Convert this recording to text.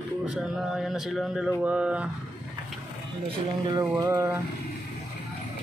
Sana, yan na silang dalawa. Yan na silang dalawa.